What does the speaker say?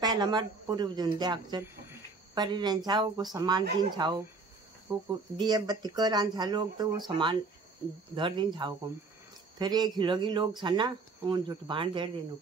पहले हमारे पूर्वजन द्याख चल परी रहन्छ, वो सामान दिन्छ, वो दिया बत्ती करान्छ लोग तो वो सामान धर दिन्छ। फिर एक हिलोगी लोग छन् ना, उन झुट भाँड धेर दिनु।